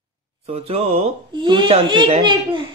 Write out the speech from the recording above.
सोचो, to chances हैं।